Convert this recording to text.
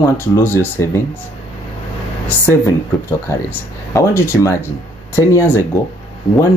Want to lose your savings? Save in cryptocurrency. I want you to imagine 10 years ago, one